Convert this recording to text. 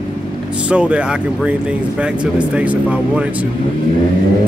so that I can bring things back to the States if I wanted to.